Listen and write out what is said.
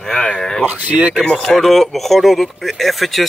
Ja. Wacht, zie je, ik heb mijn gordel doe ik eventjes.